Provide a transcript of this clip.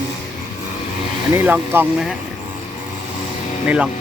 อันนี้ลองกองนะฮะ ในลอง